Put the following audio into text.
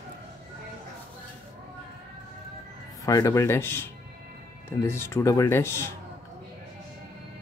5 double dash, then this is 2 double dash.